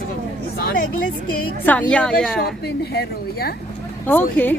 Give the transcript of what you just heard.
It's not eggless cake. We have a shop in Harrow, yeah? Okay.